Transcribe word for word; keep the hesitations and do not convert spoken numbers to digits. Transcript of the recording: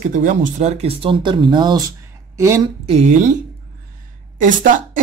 Que te voy a mostrar que son terminados en el. Esta.